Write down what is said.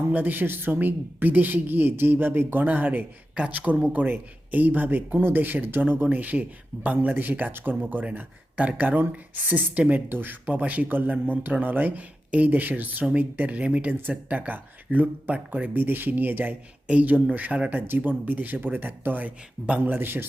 বাংলাদেশের শ্রমিক বিদেশে গিয়ে যেইভাবে গণহারে কাজকর্ম করে, এইভাবে কোনো দেশের জনগণ এসে বাংলাদেশে কাজকর্ম করে না। তার কারণ সিস্টেমের দোষ। প্রবাসী কল্যাণ মন্ত্রণালয় এই দেশের শ্রমিকদের রেমিটেন্সের টাকা লুটপাট করে বিদেশে নিয়ে যায়। এই জন্য সারাটা জীবন বিদেশে পড়ে থাকতে হয় বাংলাদেশের।